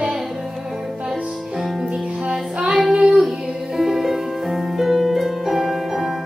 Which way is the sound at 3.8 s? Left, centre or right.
Centre.